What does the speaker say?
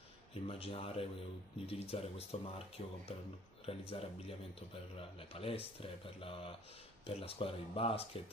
Immaginare di utilizzare questo marchio per realizzare abbigliamento per le palestre, per la squadra di basket.